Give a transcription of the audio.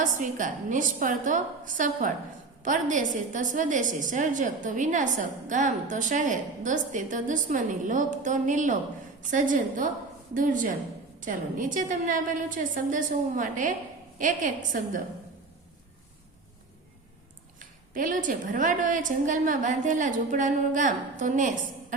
અસ્વીકાર, નિષ્ફળ તો સફળ, પરદેશી તો સ્વદેશી, સર્જક તો વિનાશક, ગામ તો શહેર, દોસ્તી તો દુશ્મની, લોભ તો નિર્લોભ, સજ્જન તો દુર્જન. ચાલો, નીચે તમને આપેલું છે શબ્દ સમૂહ માટે એક એક શબ્દ. પેલું છે ભરવાડોએ જંગલમાં બાંધેલા ઝૂંપડાનું ગામ, તો નેસ.